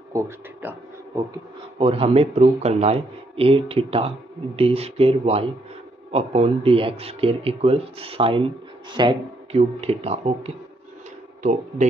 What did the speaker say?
cos theta. Okay, और हमें prove करना है a theta d square y upon d x square equal sine sec cube theta. Okay, तो।